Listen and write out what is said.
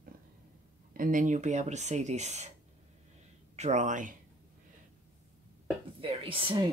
And then you'll be able to see this dry very soon.